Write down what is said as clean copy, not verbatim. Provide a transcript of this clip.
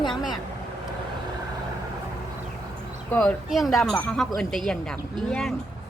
หยังแม่ ก็ เอี้ยงดำบ่ เฮาก็เอิ้นแต่เอี้ยงดำเอี้ยง